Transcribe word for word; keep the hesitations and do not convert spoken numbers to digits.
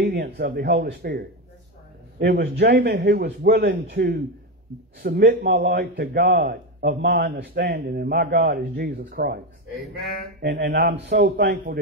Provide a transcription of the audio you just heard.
Obedience of the Holy Spirit. It was Jamie who was willing to submit my life to God of my understanding, and my God is Jesus Christ. Amen. And, and I'm so thankful that